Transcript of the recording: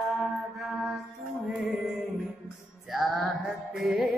तुम्हें चाहते।